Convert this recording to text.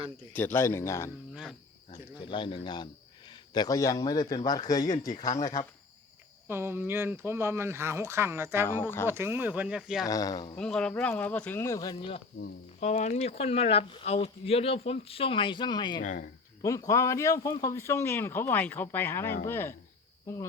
7 ไร่ 1 งาน นั่น 7 ไร่ 1 งาน แต่ก็ยังไม่ได้เป็นวัดเคยยื่นกี่ครั้งแล้วครับ ผมเงินผมว่ามันหาหกครั้งแล้วแต่ หาหกครั้ง บ่ถึงมือเพิ่นจักเที่ย เออ ผมก็รับรองว่าบ่ถึงมือเพิ่นอยู่ อืม เพราะว่ามันมีคนมารับเอาเดี๋ยวเดี๋ยวผมส่งให้ส่งให้ เออ ผมขอว่าเดี๋ยวผมขอไปส่งเองเขาบ่ให้เขาไปหาในอำเภอผมก็